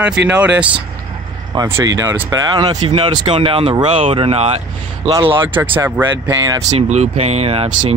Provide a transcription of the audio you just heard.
If you notice, well, I'm sure you noticed, but I don't know if you've noticed going down the road or not. A lot of log trucks have red paint. I've seen blue paint and I've seen